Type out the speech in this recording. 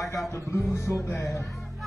I got the blues so bad.